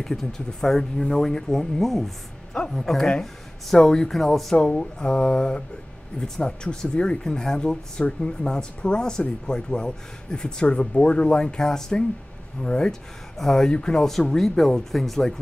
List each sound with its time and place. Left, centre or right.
0.0 s speech: centre
4.6 s speech: centre
14.3 s speech: centre